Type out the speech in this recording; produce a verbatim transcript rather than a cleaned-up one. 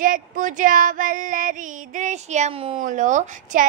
జత్పుజావల్లరి దృశ్యములో.